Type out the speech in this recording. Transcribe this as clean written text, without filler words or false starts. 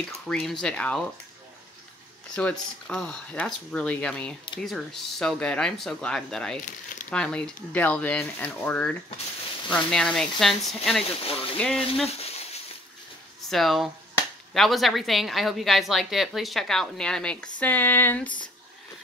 Creams it out. So it's, oh, that's really yummy. These are so good. I'm so glad that I finally delved in and ordered from Nana Makes Sense. And I just ordered again. So that was everything. I hope you guys liked it. Please check out Nana Makes Sense.